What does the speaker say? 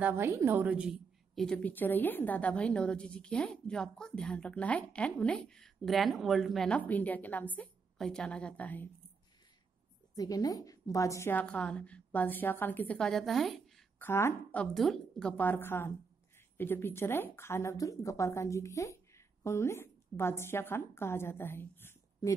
दादा भाई नौरोजी। ये जो पिक्चर है ये दादा भाई नौरोजी जी की है, जो आपको ध्यान रखना है। एंड उन्हें grand old man of India के नाम से पहचाना जाता है। सेकेंड है बादशाह खान। बादशाह खान किसे कहा जाता है? खान अब्दुल गफ्फार खान। ये जो पिक्चर है खान अब्दुल गफ्फार खान जी की है और उन्हें बादशाह खान कहा जाता है।